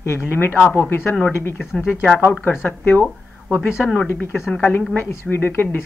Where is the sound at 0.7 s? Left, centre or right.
Left.